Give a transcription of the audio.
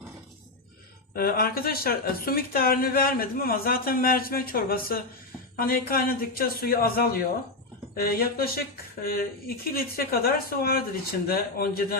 Arkadaşlar su miktarını vermedim ama zaten mercimek çorbası hani kaynadıkça suyu azalıyor. Yaklaşık 2 litre kadar su vardır içinde. Önceden.